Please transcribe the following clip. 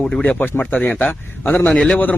Video post ಮಾಡ್ತಾ ಇದೀನಿ ಅಂತ. ಅಂದ್ರೆ ನಾನು ಎಲ್ಲೇ ಹೋದ್ರು.